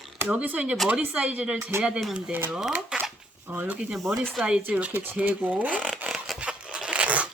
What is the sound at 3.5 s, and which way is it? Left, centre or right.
Speech, right.